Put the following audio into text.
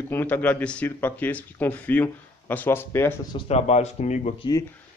Fico muito agradecido para aqueles que confiam as suas peças, seus trabalhos comigo aqui.